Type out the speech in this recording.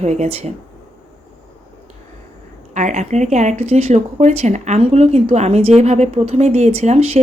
হয়ে গেছে। আর আপনারা কি আরেকটা জিনিস লক্ষ্য করেছেন? আমগুলো কিন্তু আমি যেভাবে প্রথমে দিয়েছিলাম।